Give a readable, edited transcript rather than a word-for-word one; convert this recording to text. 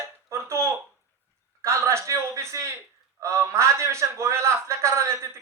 परंतु काल राष्ट्रीय ओबीसी महाधिवेशन गोव्याला असल्या कारणाने ते.